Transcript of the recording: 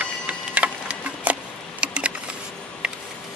(no speech)